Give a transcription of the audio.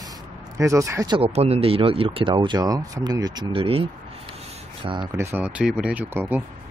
그래서 살짝 엎었는데 이렇게 나오죠, 삼양유충들이. 자, 그래서 투입을 해줄 거고.